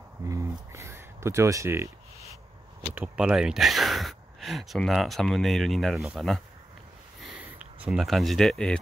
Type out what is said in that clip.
うん、徒長枝を取っ払えみたいなそんなサムネイルになるのかな。そんな感じで、